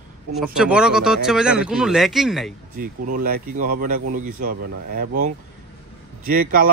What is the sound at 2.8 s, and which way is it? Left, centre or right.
A man's voice, right.